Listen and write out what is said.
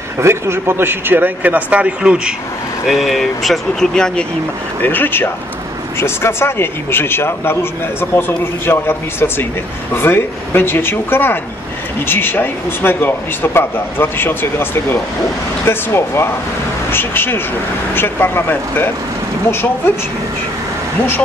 Wy, którzy podnosicie rękę na starych ludzi przez utrudnianie im życia, przez skracanie im życia za pomocą różnych działań administracyjnych, wy będziecie ukarani. I dzisiaj, 8 listopada 2011 roku, te słowa przy krzyżu przed parlamentem muszą wybrzmieć. Muszą.